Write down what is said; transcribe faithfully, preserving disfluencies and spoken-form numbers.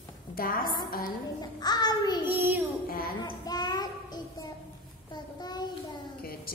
That's an orange. And that is a potato. Good.